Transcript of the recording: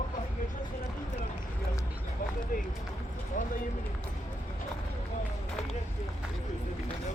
Geçen sene 1000 lira düştü ya. Fazla değil. Vallahi yemin ediyorum. Hayret ya.